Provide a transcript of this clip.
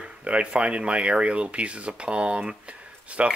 that I'd find in my area, little pieces of palm, stuff.